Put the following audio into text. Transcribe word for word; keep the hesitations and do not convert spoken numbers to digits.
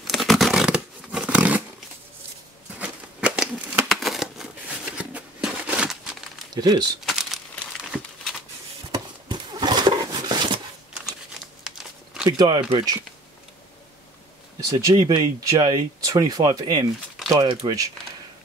It is. Big diode bridge. It's a G B J twenty-five M diode bridge.